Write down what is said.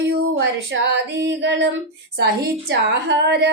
വർഷാദികളും സഹിച്ചാഹാര.